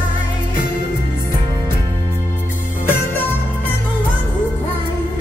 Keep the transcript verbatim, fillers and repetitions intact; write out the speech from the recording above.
River and the one who climbs.